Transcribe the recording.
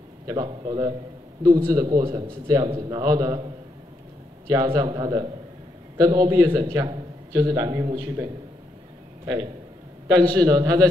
有没有？我的录制的过程是这样子，然后呢，加上它的跟 OBS 很像，就是蓝绿幕去背，哎，但是呢，它在。